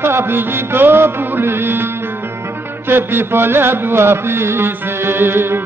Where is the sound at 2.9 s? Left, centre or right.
Right.